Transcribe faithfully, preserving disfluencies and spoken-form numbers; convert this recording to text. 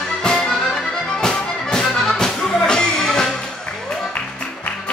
Luca Magini.